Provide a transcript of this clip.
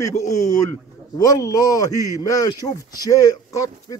بيقول والله ما شفت شيء قط في.